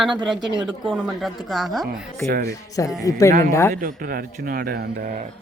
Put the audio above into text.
பிரச்சனை எடுக்கணுமன்றதுக்காக. சரி. சரி, இப்போ என்னண்டா டாக்டர் அர்ச்சுனாட அந்த.